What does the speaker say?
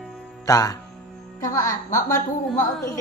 Ta. Saka, maturo.